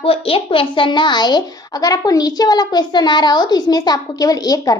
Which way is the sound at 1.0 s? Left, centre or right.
Left.